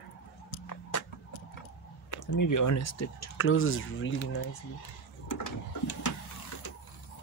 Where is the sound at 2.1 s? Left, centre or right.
Left.